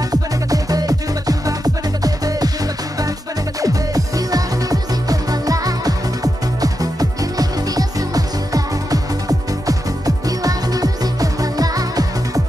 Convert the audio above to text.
You are the music of my life. You make me feel so much alive. You are the music of my life.